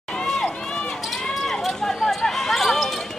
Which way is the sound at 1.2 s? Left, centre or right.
Centre.